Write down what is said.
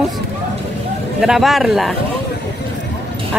Grabarla.